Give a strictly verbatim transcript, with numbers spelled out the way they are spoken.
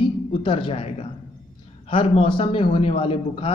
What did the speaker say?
उतर जाएगा। हर मौसम में होने वाले बुखार।